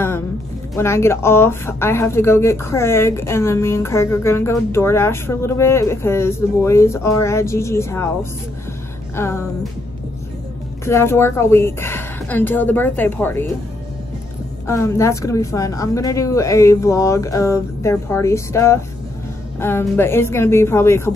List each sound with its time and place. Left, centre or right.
0.7 s speech: centre
10.9 s speech: centre
14.7 s speech: centre